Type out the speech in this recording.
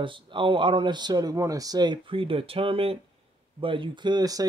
I don't necessarily want to say predetermined, but you could say